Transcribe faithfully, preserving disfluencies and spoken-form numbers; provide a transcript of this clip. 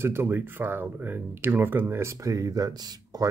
Delete failed, and given I've got an S P, that's quite